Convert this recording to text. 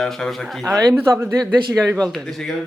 ব্যবসা কি আর এমনি তো আপনি দেশি গাভী পালতেন। দেশি গাভী।